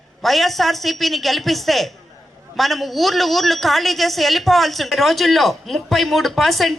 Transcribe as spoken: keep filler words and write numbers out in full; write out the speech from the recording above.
వైఎస్ఆర్సీపీని గెలిపిస్తే మనము ఊర్లు ఊర్లు ఖాళీ చేసి వెళ్ళిపోవాల్సి రోజుల్లో ముప్పై మూడు పర్సెంట్.